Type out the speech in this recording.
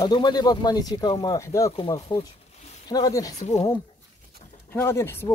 هادو هما les bagues magnétiques، هما حداكم الخوت. حنا غادي نحسبوهم.